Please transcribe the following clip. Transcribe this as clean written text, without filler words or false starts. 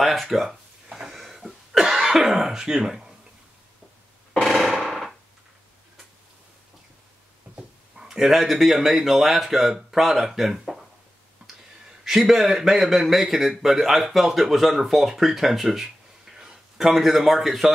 Alaska. Excuse me. It had to be a made in Alaska product, and she may have been making it, but I felt it was under false pretenses. Coming to the market selling.